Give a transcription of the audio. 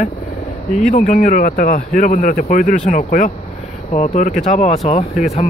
이 이동 경로를 갖다가 여러분들한테 보여드릴 수는 없고요. 또 이렇게 잡아와서 여기서.